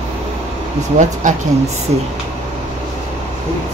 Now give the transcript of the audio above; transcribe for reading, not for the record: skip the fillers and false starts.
Is what I can say.